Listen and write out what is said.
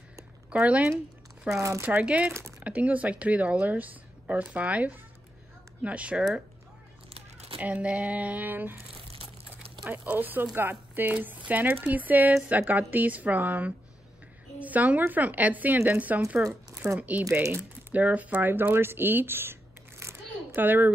Garland from Target. I think it was like $3 or $5. Not sure. And then I also got these centerpieces. I got these from, some were from Etsy and then some from eBay. They were $5 each. Thought they were